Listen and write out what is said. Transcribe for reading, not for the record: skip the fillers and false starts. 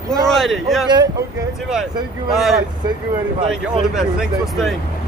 Alrighty, yeah. Okay. Bye. Thank you very much. Thank you very much. Thank you. All the best. Thanks for staying.